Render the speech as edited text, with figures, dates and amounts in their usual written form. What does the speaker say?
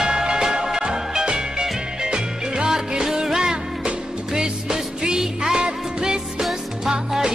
Rocking around the Christmas tree at the Christmas party.